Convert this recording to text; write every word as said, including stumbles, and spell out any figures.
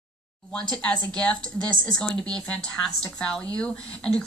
Want it as a gift, this is going to be a fantastic value and a